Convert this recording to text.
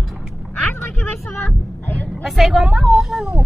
Ah, isso aqui vai ser uma... Vai ser igual uma orla, Lu.